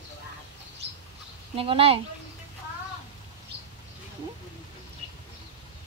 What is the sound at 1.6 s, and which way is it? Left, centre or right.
Speech, right.